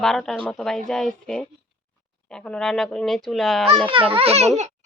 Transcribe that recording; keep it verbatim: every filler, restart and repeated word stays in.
বারোটার মতো বাইজে আইছে, এখনো রান্না করি নাই, চুলা লেপলাম কেবল।